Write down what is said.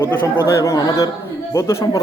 বৌদ্ধ সম্প্রদায় এবং আমাদের বৌদ্ধ সম্প্রদায়।